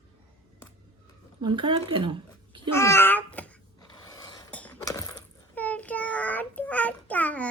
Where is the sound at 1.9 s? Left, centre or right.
Centre.